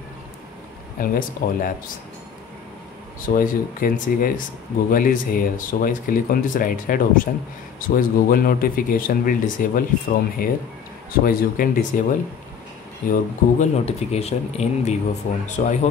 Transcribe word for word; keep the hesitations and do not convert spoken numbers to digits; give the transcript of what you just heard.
and guys all apps. So as you can see guys, Google is here. So guys, click on this right side option. So guys, Google notification will disable from here. So guys, you can disable your Google notification in Vivo phone. So I hope.